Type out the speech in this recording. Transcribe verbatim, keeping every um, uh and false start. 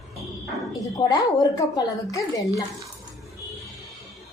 இது கூட ஒரு கப் அளவுக்கு வெல்லம்.